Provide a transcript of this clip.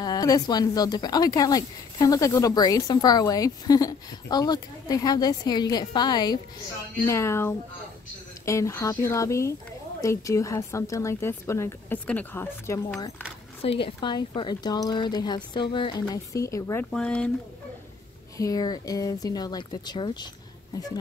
This one's a little different. Oh, it kind of look like little braids from far away. Oh, look, they have this here. You get 5. Now, in Hobby Lobby, they do have something like this, but it's going to cost you more. So you get 5 for $1. They have silver, and I see a red one. Here is, you know, like the church. I see.